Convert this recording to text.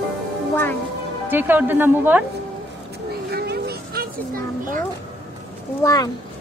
1. Take out the number 1. Number 1.